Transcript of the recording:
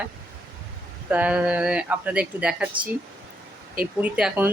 তা আপনাদের একটু দেখাচ্ছি। এই পুরীতে এখন।